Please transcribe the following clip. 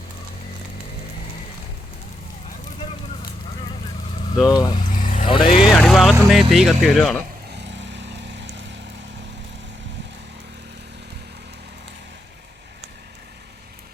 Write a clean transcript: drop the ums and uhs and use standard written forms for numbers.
ഇതോ അവിടെ ഈ അടിഭാഗത്തുനിന്ന് തീ കത്തി വരുവാണ്.